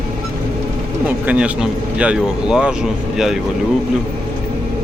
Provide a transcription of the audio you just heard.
Ну, звісно, я його глажу, я його люблю.